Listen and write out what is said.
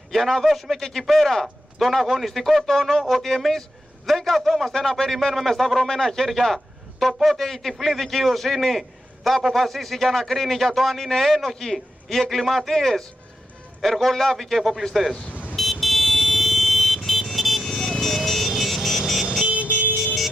Για να δώσουμε και εκεί πέρα τον αγωνιστικό τόνο ότι εμείς δεν καθόμαστε να περιμένουμε με σταυρωμένα χέρια το πότε η τυφλή δικαιοσύνη θα αποφασίσει για να κρίνει για το αν είναι ένοχοι οι εγκληματίες, εργολάβοι και εφοπλιστές.